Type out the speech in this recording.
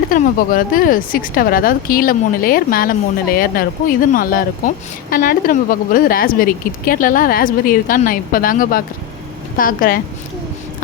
அடுத்து நம்ம பார்க்குறது 6 டவர், அதாவது கீழே 3 லேயர் மேலே 3 லேயர்னு இருக்கும். இது நல்லாயிருக்கும். அண்ட் அடுத்து நம்ம பார்க்க போகிறது ராஸ்பெரி. கிட்கேட்லலாம் ராஸ்பெரி இருக்கான்னு நான் இப்போ தாங்க பார்க்குறேன்.